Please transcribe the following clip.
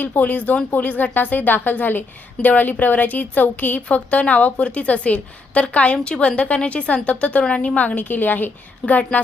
Police दोन police घटनास्थळी दाखल झाले. देवळाली प्रवराची चौकी फक्त नावापुरतीच असेल तर कायमची बंद करण्याची संतप्त तरुणांनी मागणी केली आहे. घटना.